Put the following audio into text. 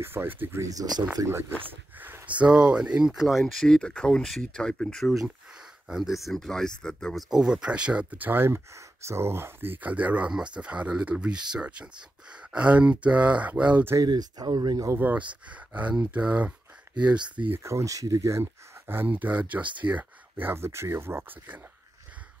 5 degrees or something like this. So an inclined sheet, a cone sheet type intrusion, and this implies that there was overpressure at the time, so the caldera must have had a little resurgence. And well, Teide is towering over us, and here's the cone sheet again, and just here we have the tree of rocks again.